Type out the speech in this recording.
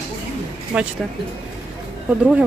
Бачите, по-друге,